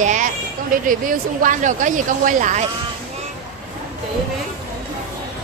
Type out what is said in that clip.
Dạ, con đi review xung quanh rồi có gì con quay lại. Chị.